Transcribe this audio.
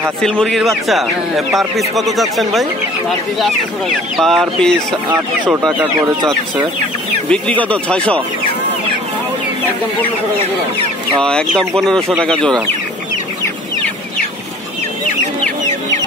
হাসিল মুরগির বাচ্চা পার পিস কত চাচ্ছেন ভাই? পার পিস 800 টাকা। পার পিস 800 টাকা করে চাচ্ছে। বিক্রি কত? 600? একদম 1500 টাকা জোড়া। একদম 1500 টাকা জোড়া।